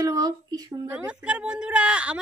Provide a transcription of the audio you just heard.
কি সুন্দর। নমস্কার বন্ধুরা।